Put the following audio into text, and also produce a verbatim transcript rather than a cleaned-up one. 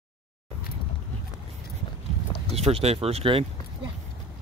This first day, first grade? Yeah.